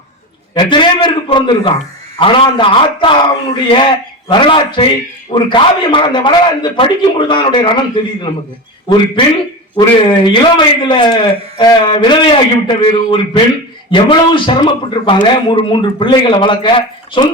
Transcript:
எத்தனையோ பேருக்கு பிறந்திருக்கான். ஆனா அந்த ஆத்தாவுடைய வரலாற்றை ஒரு காவியமாக அந்த வரலாறு படிக்கும் பொழுதுதான் அதனுடைய ரணம் தெரியுது நமக்கு. ஒரு பெண், ஒரு இளம் வயதுல விதவையாகிவிட்ட ஒரு பெண் எவ்வளவு சிரமப்பட்டிருப்பாங்க மூன்று பிள்ளைகளை வளர்க்க. சொந்த.